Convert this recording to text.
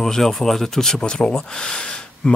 Vanzelf wel uit het toetsenbord rollen.